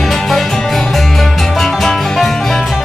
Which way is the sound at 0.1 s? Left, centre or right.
Centre.